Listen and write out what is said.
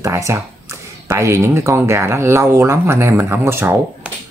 Tại sao? Tại vì những cái con gà đó lâu lắm anh em mình không có sổ.